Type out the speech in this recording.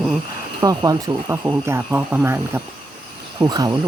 ก็ความสูงก็คงจะพอประมาณกับ ภูเขา